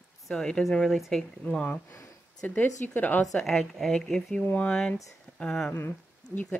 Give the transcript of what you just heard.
So it doesn't really take long. To this, you could also add egg if you want. You could